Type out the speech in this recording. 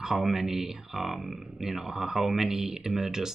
how many images.